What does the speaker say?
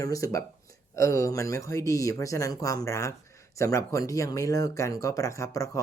รู้สึกแบบ เออ มันไม่ค่อยดี เพราะฉะนั้นความรักสำหรับคนที่ยังไม่เลิกกันก็ประคับประคอง